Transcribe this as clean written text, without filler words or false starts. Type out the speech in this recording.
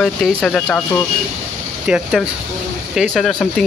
23,473, 23,000 something.